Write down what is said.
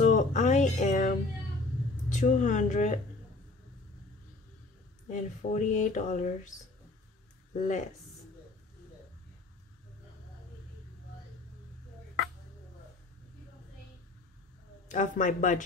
So I am $248 less of my budget.